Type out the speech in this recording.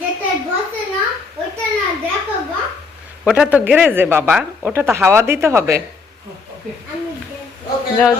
যেটা বসে না ওটা না দেখাবো। ওটা তো গ্যারেজে বাবা, ওটা তো হাওয়া দিতে হবে। আমি যাও।